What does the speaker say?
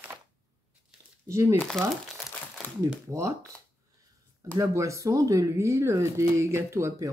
J'ai mes pâtes, de la boisson, de l'huile, des gâteaux apéro.